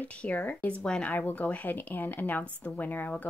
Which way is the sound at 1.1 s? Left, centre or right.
Left.